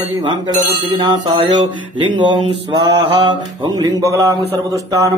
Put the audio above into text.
जीवां कलबुद्धि विनाशाय लिंगों स्वाहा। ओं लिंग बगलां सर्वदुष्टानं।